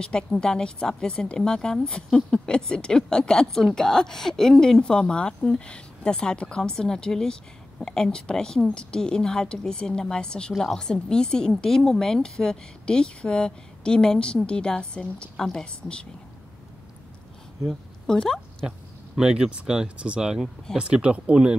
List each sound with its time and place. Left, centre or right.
0.0 s speech: centre
18.0 s speech: centre
19.1 s speech: centre